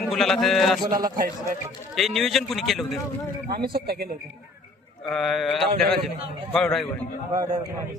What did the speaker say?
गुलाला तर गुलाला खायचं. हे नियोजन कुणी केलं होतं? आम्ही स्वतः केलं होतं. आपल्या राजा बाळू ड्रायव्हर. बाळ.